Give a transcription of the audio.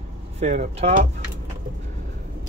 Fan up top.